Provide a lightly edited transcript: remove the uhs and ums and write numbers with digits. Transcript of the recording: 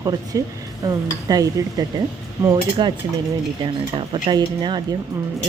കുറച്ച് തൈരെടുത്തിട്ട് മോര് കാച്ചുന്നതിന് വേണ്ടിയിട്ടാണ് കേട്ടോ. അപ്പോൾ തൈരിനെ ആദ്യം